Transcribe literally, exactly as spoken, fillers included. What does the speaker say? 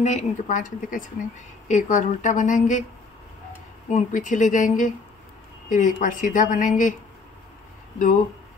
इनके पांच फंदे कैसे बनाएंगे, एक बार उल्टा बनाएंगे, ऊन पीछे ले जाएंगे, फिर एक बार सीधा बनाएंगे, दो।